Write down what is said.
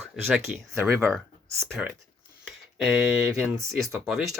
Rzeki, The River Spirit. Więc jest to powieść.